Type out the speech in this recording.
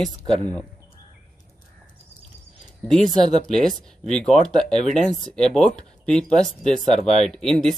Is Kurnool. These are the place we got the evidence about peoples they survived in this.